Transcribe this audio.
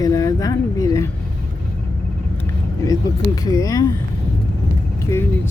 Yerlerden biri. Evet, bakın köye. Köyün.